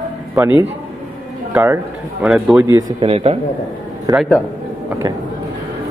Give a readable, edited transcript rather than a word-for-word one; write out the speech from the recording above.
পনির card, মানে দই দিয়েছে এখানে, এটা রায়তা, ওকে।